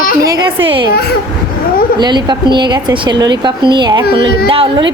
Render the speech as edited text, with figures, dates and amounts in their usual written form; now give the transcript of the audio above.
নিয়ে গেছে, ললিপপ নিয়ে গেছে। সে ললিপপ নিয়ে এখন দাও।